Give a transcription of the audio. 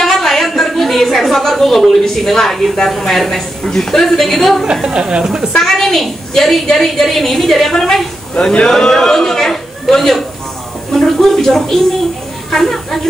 Jangan lah ya, ntar gue di sensor, ntar gue gak boleh di sini lagi ntar sama Ernest. Terus udah gitu, tangan ini, jari ini jari apa namanya? Telunjuk. Telunjuk ya, telunjuk. Menurut gue lebih jorok ini, karena laki.